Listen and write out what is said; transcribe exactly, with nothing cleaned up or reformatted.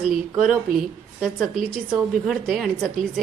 करपली तर चकलीची चव बिघडते आणि चकलीचे.